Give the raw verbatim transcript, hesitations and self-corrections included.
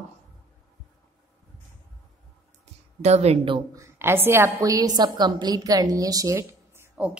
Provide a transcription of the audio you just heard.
The window. ऐसे आपको ये सब कंप्लीट करनी है शीट। ओके।